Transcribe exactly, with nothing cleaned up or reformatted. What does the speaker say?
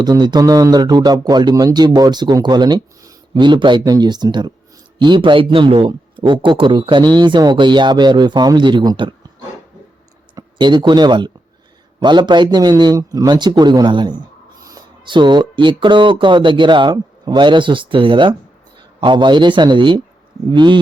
అవుతుంది, తొందర తొందర two top quality మంచి బర్డ్స్ కొనుక్కోవాలని వీళ్ళు ప్రయత్నం చేస్తుంటారు. ఈ ప్రయత్నంలో ఒక్కొక్కరు కనీసం ఒక యాభై అరవై ఫామ్లు తిరిగి ఉంటారు. ఏది కొనేవాళ్ళు వాళ్ళ ప్రయత్నం ఏంది? మంచి కోడి కొనాలని. సో ఎక్కడో ఒక దగ్గర వైరస్ వస్తుంది కదా, ఆ వైరస్ అనేది వీ.